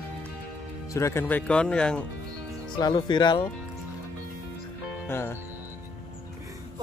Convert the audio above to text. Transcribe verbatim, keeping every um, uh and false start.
Juragan Pegon yang selalu viral. Nah.